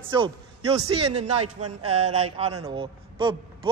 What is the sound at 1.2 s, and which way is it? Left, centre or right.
Speech, right.